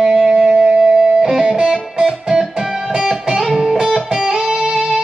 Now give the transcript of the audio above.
(no speech)